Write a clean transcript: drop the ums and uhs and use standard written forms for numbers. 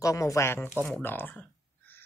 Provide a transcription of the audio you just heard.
Con màu vàng, con màu đỏ.